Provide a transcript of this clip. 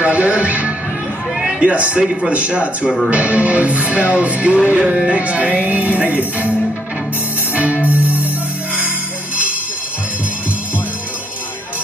Brother. Yes, thank you for the shots, whoever. Oh, it smells good. Thanks, man. Thank you.